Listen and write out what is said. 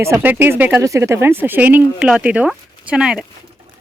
Separate piece ಬೇಕಾದರೂ ಸಿಗುತ್ತೆ friends. Shining cloth ಇದು, ಚೆನ್ನಾಗಿದೆ.